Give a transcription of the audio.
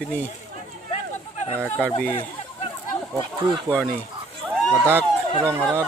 Pini Karbi Okpru pu arni ladak rong arat.